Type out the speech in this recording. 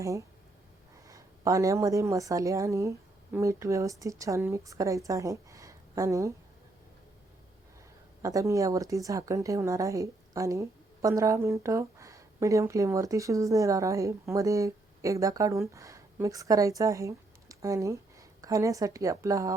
आहे. पाण्यामध्ये मसाले आणि मीठ व्यवस्थित छान मिक्स करायचं आहे आणि आता मी यावरती झाकण ठेवणार आहे आणि 15 मिनटं मीडियम फ्लेमवरती शिजू देणार आहे. मध्ये एकदा काढून मिक्स करायचं आहे आणि खाण्यासाठी आपला हा.